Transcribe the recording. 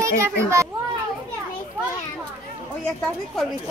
Oye, está rico el bizcocho.